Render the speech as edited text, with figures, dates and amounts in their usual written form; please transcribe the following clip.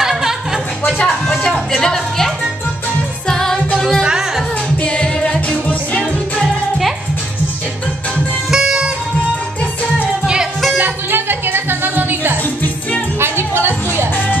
Watch out, watch out. ¿Tienes las qué? Con la piedra que hubo siempre. ¿Qué? ¿Qué? Las uñas de quién están más bonitas. Angie, pon las tuyas.